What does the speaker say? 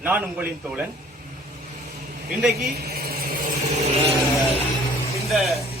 நான் உங்களின் தோழன். இன்றைக்கு இந்த